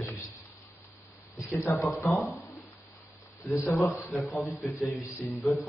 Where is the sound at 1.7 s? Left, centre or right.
Left.